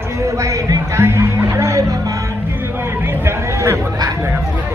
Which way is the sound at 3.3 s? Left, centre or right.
Right.